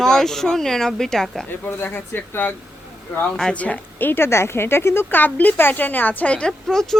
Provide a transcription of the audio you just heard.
999 টাকা। এরপরে দেখাচ্ছি একটা রাউন্ড। আচ্ছা, এইটা দেখেন, এটা কিন্তু কাবলি প্যাটার্নে আছে। এটা প্রচুর।